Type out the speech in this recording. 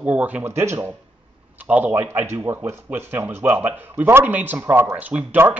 We're working with digital, although I do work with film as well. But we've already made some progress. We've darkened.